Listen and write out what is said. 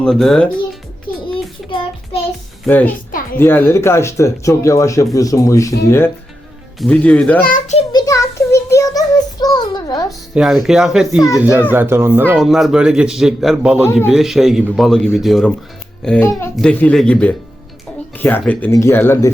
Tamamladı. 1, 2, 3, 4, 5. 5. 5 tane. Diğerleri kaçtı. Çok yavaş yapıyorsun bu işi diye. Videoyu da Bir dahaki videoda hızlı oluruz. Yani kıyafet giydireceğiz zaten onlara. Onlar böyle geçecekler. Balo gibi, şey gibi, balo gibi diyorum. Defile gibi. Kıyafetlerini giyerler.